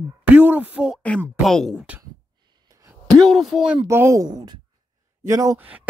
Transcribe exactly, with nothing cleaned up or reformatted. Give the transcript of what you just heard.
Beautiful and bold. Beautiful and bold. You know,